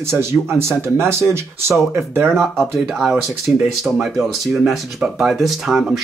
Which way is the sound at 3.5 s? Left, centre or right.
Right.